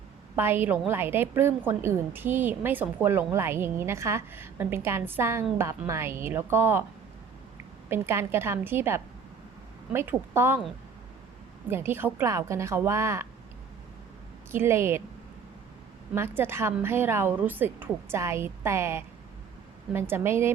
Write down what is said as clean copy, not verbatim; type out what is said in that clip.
ไปหลงไหลได้ปลื้มคนอื่นที่ไม่สมควรหลงไหลอย่างนี้นะคะ มันเป็นการสร้างบาปใหม่ แล้วก็ เป็นการกระทำที่แบบ ไม่ถูกต้อง อย่างที่เขากล่าวกันนะคะว่า กิเลส มักจะทำให้เรารู้สึกถูกใจ แต่ มันจะไม่ได้